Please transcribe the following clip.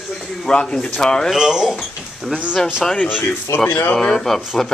Rocking guitarist. Hello. And this is our signing sheet. Flipping out here? Flipping.